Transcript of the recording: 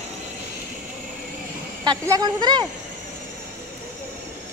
କାଟିଲା କ'ଣ ସେଥିରେ?